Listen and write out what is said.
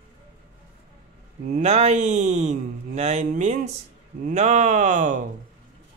9. 9 means 9.